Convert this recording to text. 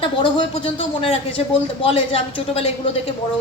বড় হয়ে পর্যন্ত মনে রাখে। সে বলে যে আমি ছোটোবেলায় এগুলো দেখে বড়।